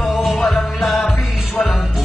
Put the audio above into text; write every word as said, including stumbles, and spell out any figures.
Walang labis, walang.